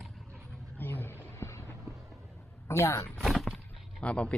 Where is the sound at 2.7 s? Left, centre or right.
Left.